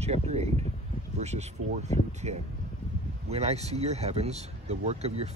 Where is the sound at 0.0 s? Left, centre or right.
Right.